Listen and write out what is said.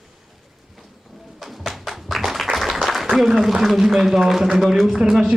I od razu przechodzimy do kategorii U14.